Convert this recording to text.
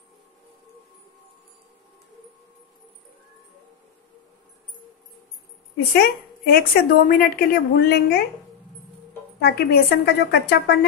इसे 1 से 2 मिनट के लिए भून लेंगे ताकि बेसन का जो कच्चापन